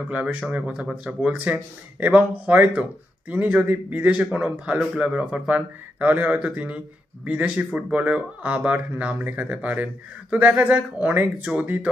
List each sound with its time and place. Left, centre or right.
0.1 s speech: right